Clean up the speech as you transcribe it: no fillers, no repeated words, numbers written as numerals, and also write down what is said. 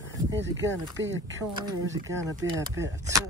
Is it gonna be a coin or is it gonna be a bit of